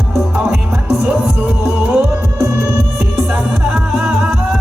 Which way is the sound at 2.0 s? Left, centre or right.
Right.